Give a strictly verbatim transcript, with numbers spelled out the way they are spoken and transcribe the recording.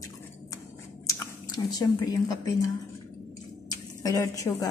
At syempre yung kape na without sugar.